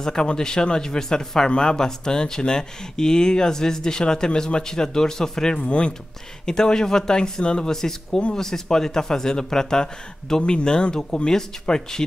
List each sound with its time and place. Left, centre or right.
0.0 s speech: centre
5.7 s speech: left
6.4 s speech: centre